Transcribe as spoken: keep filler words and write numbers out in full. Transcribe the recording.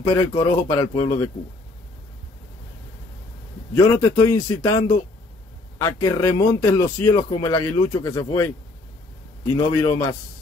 El corojo para el pueblo de Cuba. Yo no te estoy incitando a que remontes los cielos como el aguilucho que se fue y no viró más.